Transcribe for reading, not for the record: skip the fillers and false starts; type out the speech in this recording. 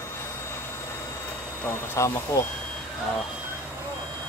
Ito ang kasama ko.